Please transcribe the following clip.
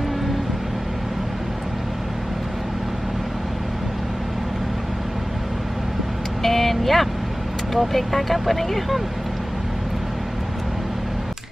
And yeah, we'll pick back up when I get home.